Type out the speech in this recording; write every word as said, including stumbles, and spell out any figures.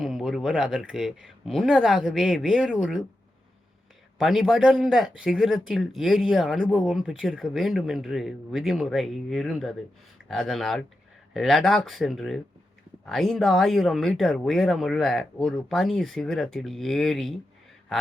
ஒருவர் அதற்கு முன்னதாகவே வேறொரு பனிபடர்ந்த சிகரத்தில் ஏறிய அனுபவம் பெற்றிருக்க வேண்டும் என்று விதிமுறை இருந்தது. அதனால் லடாக் சென்று ஐந்தாயிரம் மீட்டர் உயரமுள்ள ஒரு பனி சிகரத்தில் ஏறி.